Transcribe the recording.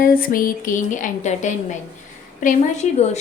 Smit king entertainment. प्रेमाची गोष्ट.